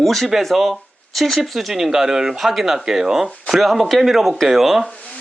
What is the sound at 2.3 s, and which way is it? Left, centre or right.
Speech, centre.